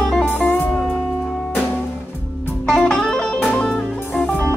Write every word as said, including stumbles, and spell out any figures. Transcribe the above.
(no speech)